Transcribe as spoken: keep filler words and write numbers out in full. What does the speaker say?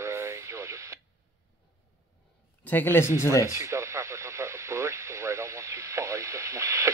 Take a listen to this. Two Delta Papa, contact Bristol radar one two five decimal six.